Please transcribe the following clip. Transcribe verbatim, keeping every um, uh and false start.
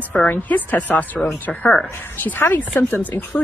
Transferring his testosterone to her. She's having symptoms including